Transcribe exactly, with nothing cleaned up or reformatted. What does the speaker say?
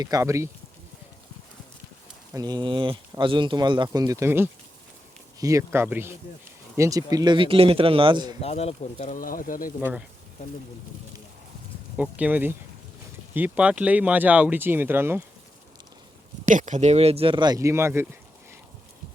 काबरी. आणि अजून तुम्हाला दाखवून देतो मी, ही एक काबरी. यांची पिल्लं विकले मित्रांनो आज. दादाला फोन करायला लावायचा नाही. बघा. फोन करायला. ओके मध्ये ही पाट लई माझ्या आवडीची आहे मित्रांनो. एखाद्या वेळेस जर राहिली माग.